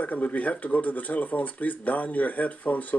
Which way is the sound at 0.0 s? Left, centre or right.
Left.